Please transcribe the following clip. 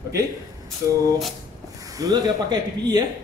Okay, so dulu kena pakai PPE eh.